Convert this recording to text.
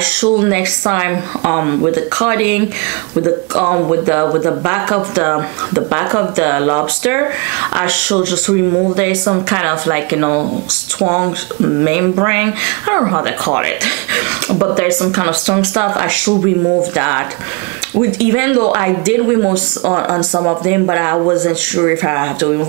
Should next time with the cutting, with the back of the lobster, I should just remove, there's some kind of like, you know, strong membrane, I don't know how they call it, but there's some kind of strong stuff. I should remove that. Even though I did remove on some of them, but I wasn't sure if I have to remove.